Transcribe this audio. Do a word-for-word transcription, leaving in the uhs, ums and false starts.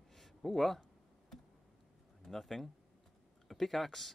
Ooh, uh, nothing. A pickaxe.